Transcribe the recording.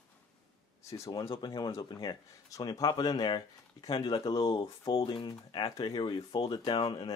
See, so one's open here, one's open here. So when you pop it in there, you kind of do like a little folding act right here where you fold it down and